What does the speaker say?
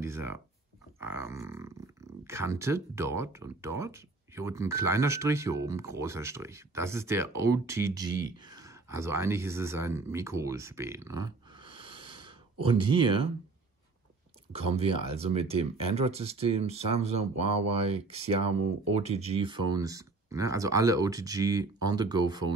Dieser Kante dort und dort. Hier unten kleiner Strich, hier oben großer Strich. Das ist der OTG. Also eigentlich ist es ein Micro-USB. Ne? Und hier kommen wir also mit dem Android-System, Samsung, Huawei, Xiaomi, OTG-Phones, ne? Also alle OTG On-the-Go-Phones.